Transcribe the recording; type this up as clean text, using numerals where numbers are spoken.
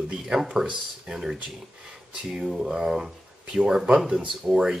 The Empress energy, to pure abundance, or